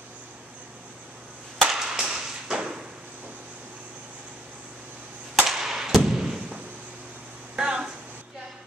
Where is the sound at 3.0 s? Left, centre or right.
Right.